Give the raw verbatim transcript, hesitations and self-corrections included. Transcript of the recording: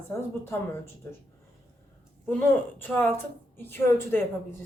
Bu tam ölçüdür. Bunu çoğaltıp iki ölçü de yapabilirsiniz.